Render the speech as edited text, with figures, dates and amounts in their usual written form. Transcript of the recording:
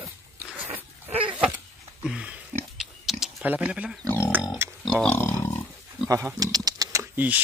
Phaila, phaila, phaila. Oh. Ha, ha. Ish.